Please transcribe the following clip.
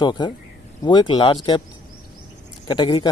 Stock है वो एक large cap category का।